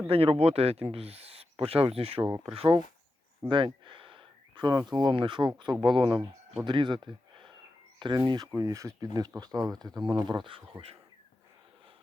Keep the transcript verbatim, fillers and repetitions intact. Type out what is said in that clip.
День роботи я тим з- почав з нічого. Прийшов день, пішов на селом, знайшов кусок балона одрізати, триніжку і щось під низ поставити, там можна брати, що хоче.